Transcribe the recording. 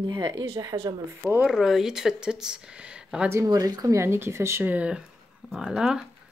النهائي جا حاجة من ال four يتفتت. غادي نوري لكم يعني كيفاش. Voilà.